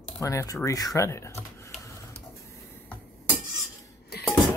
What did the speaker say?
Might have to re-shred it.